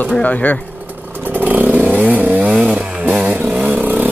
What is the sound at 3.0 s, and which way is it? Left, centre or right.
Vehicle, right.